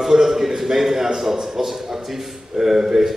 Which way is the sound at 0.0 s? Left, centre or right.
Centre.